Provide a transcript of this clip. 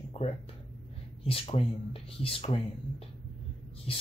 Grip. He screamed, he screamed, he